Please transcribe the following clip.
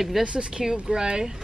This is cute gray.